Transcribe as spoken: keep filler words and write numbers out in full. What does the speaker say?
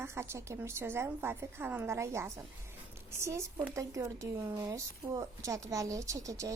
Xətt çəkilmiş sözləri müvafiq xanalara yazın. Siz burada gördüyünüz bu cədvəli çəkəcəksiniz.